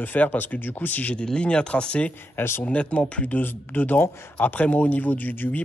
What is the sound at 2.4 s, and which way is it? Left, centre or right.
Speech, left.